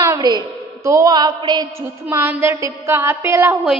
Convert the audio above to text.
આવડે તો આપણે જૂથમાં અંદર ટીપકા આપેલા હોય.